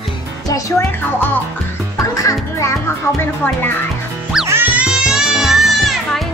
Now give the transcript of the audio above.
จะช่วยเขาออกต้องขังอยู่แล้วเพราะเขาเป็นคนร้ายค่ะ ร้าย